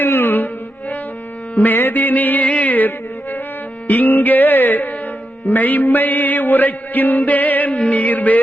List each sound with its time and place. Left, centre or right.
0.0 s music: left
1.5 s mantra: left